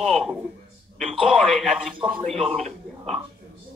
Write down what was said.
Biqari'ati qabla yawmil qiyamah.